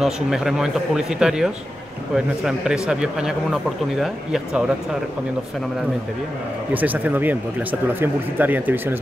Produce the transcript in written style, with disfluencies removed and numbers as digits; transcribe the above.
De sus mejores momentos publicitarios, pues nuestra empresa vio España como una oportunidad y hasta ahora está respondiendo fenomenalmente bien. Y estáis haciendo bien, porque la saturación publicitaria en televisión es